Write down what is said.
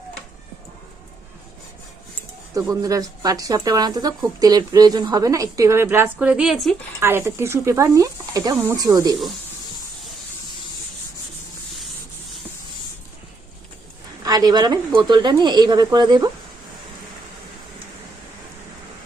তো বন্ধুরা, পাটিসাপটা বানাতে তো খুব তেলের প্রয়োজন হবে না, একটু এভাবে ব্রাশ করে দিয়েছি। আর একটা টিস্যু পেপার নিয়ে এটা মুছেও দেব। আর এবার আমি বোতলটা নিয়ে এইভাবে করে দেব।